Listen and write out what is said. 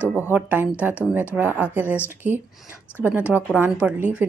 तो बहुत टाइम था, तो मैं थोड़ा आके रेस्ट की। उसके बाद मैं थोड़ा कुरान पढ़ ली। फिर।